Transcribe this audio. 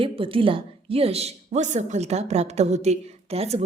पतीला यश व सफलता प्राप्त होते. त्याचबरोबर.